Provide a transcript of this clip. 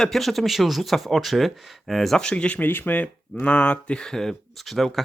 Pierwsze, co mi się rzuca w oczy, zawsze gdzieś mieliśmy na tych skrzydełkach.